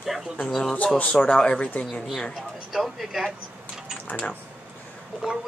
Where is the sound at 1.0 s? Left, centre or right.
Centre.